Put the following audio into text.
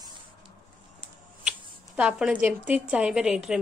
ତ ଆପଣ ଯେମିତି ଚାହିଁବେ ରେଟ୍ରେ।